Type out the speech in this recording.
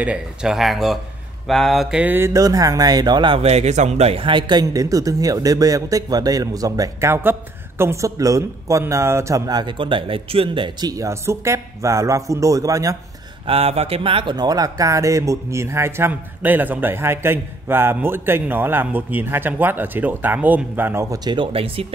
Để chờ hàng rồi. Và cái đơn hàng này đó là về cái dòng đẩy hai kênh đến từ thương hiệu DB Acoustic, và đây là một dòng đẩy cao cấp, công suất lớn. Con trầm cái con đẩy này chuyên để trị súp kép và loa full đôi các bác nhé. Và cái mã của nó là KD1200. Đây là dòng đẩy hai kênh và mỗi kênh nó là 1200W ở chế độ 8 ôm, và nó có chế độ đánh system.